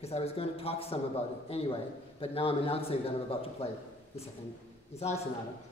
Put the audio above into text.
Because I was going to talk some about it anyway, but now I'm announcing that I'm about to play the second Ysaÿe Sonata.